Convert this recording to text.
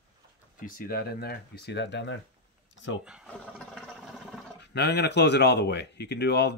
Do you see that in there? You see that down there? So now I'm going to close it all the way. You can do all